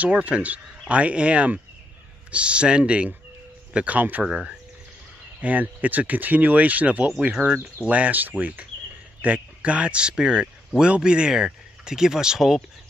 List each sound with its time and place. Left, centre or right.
0.1 s speech: right
4.2 s speech: centre
5.4 s speech: right; by 12.5 s centre